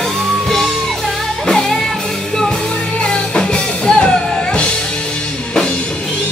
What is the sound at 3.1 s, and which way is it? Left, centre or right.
Music, left.